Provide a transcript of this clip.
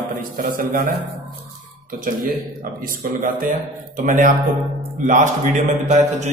पर इस तरह से लगाना है। तो चलिए अब इसको लगाते हैं। तो मैंने आपको लास्ट वीडियो में बताया था जो।